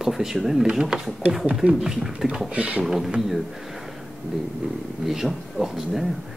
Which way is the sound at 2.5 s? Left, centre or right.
Right.